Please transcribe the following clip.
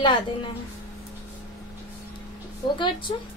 मिला देना है। ओके बच्चों।